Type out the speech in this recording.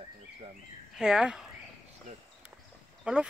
Zwemmen. Ja. Leuk. Hallo.